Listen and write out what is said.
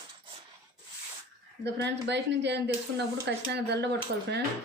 ఇది ఫ్రెండ్స్, బయట నుంచి ఏదైనా తెచ్చుకున్నప్పుడు ఖచ్చితంగా జల్లెడ పట్టుకోవాలి ఫ్రెండ్స్.